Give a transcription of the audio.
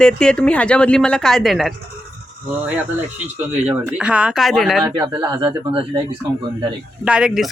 देते तुम्ही, ह्याच्या बदली मला काय देणार? हे आपल्याला एक्सचेंज करून याच्यावरती. हा, काय देणार? MRP आपल्याला 1000 ते 1500 डायरेक्ट डिस्काउंट करून डायरेक्ट. डायरेक्ट.